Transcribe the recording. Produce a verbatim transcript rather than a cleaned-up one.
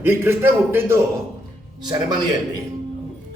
ಈ ಕೃಷ್ಣ ಹುಟ್ಟಿದ್ದು ಸೆರೆಮನೆಯಲ್ಲಿ.